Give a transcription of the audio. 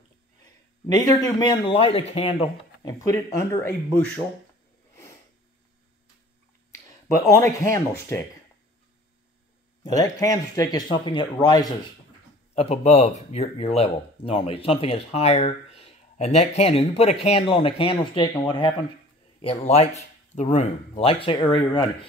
Neither do men light a candle and put it under a bushel, but on a candlestick. Now that candlestick is something that rises up above your level normally. It's something that's higher. And that candle, you put a candle on a candlestick and what happens? It lights the room, lights the area around it.